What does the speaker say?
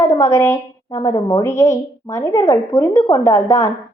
மகனே. நமது மொழியை மனிதர்கள் புரிந்து கொண்டால்தான்.